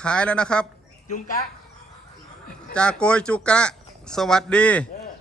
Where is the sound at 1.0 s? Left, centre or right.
Left.